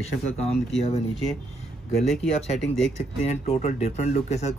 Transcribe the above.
रेशम का काम किया हुआ नीचे। गले की आप सेटिंग देख सकते हैं, total different look के साथ।